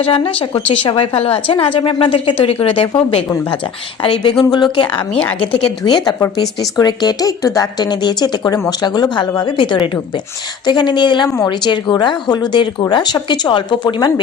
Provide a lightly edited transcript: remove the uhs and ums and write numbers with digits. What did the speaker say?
রান্না। আশা করছি সবাই ভালো আছেন। আজ আমি আপনাদেরকে তৈরি করে দেবো বেগুন ভাজা। আর এই বেগুনগুলোকে আমি আগে থেকে ধুয়ে তারপর পিস পিস করে কেটে একটু দাগ টেনে দিয়েছি, এতে করে মশলাগুলো ভালোভাবে ভিতরে ঢুকবে। তো এখানে দিয়ে দিলাম মরিচের গুঁড়া, হলুদের গুঁড়া, সব কিছু অল্প পরিমাণ।